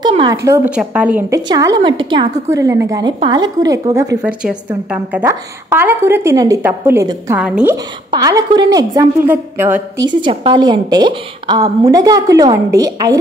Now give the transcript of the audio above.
ఒక మాటలో చెప్పాలి అంటే చాలా మట్టుకి ఆకుకూరలు అనగానే పాలకూర ఎక్కువగా ప్రిఫర్ చేస్తుంటాం కదా. పాలకూర తినండి, తప్పు లేదు. కానీ పాలకూరని ఎగ్జాంపుల్గా తీసి చెప్పాలి అంటే మునగాకులో అండి ఐరన్.